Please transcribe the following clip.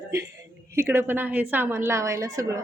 इकडं पण आहे सामान लावायला सगळं.